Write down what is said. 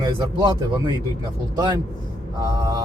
Зарплати, вони йдуть на full-time.